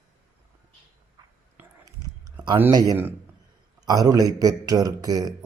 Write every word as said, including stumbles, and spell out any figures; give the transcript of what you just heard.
அன்னையின் அருளை பெற்றோருக்கு.